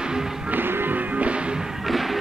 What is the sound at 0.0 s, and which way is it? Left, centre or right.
Music, centre.